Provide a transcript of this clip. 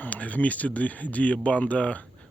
В місті діє банда.